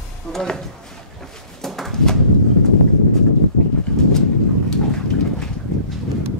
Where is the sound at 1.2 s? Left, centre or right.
Centre.